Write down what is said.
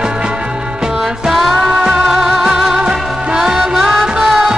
Masa mengapa?